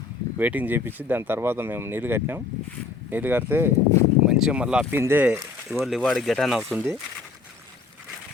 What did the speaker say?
Waiting చేయించి దాని తర్వాత మేము నీళ్ళు కట్టినాం. నీళ్ళు కడితే మంచిగా మళ్ళీ పిందే ఇగో లివాడి గెటాన్ అవుతుంది.